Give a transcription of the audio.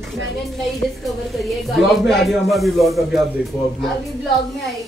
मैंने नई डिस्कवर करी है। ब्लॉग में आ गया अम्मा, अभी ब्लॉग अभी आप देखो, अभी ब्लॉग में आएगी।